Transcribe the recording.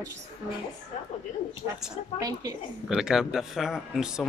Food. Thank you. Welcome. À la fin, nous sommes.